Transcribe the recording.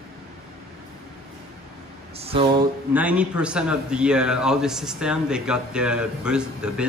So 90% of the all the system, they got the